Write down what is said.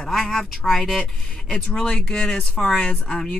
I have tried it. It's really good as far as you